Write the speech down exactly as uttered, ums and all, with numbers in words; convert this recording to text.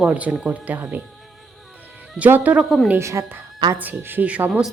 বর্জন করতে হবে। যত রকম নেশা আছে সেই সমস্ত।